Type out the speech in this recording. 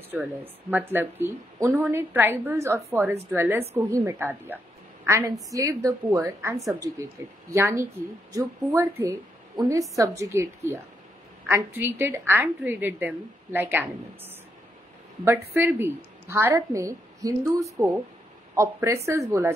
Dwellers, मतलब कि उन्होंने ट्राइबल्स और फॉरेस्ट ड्वेलर्स को ही मिटा दिया। And enslave the poor and subjugated, यानी कि जो पुअर थे उन्हें सब्जुगेट किया। And treated and traded them like animals. But फिर भी भारत में हिंदूज को ऑप्रेसर्स बोला।